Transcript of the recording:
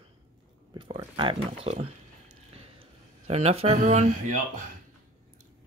Before, I have no clue. Is there enough for everyone? Yep.